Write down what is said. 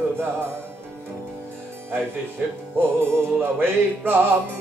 Die. As the ship pulled away from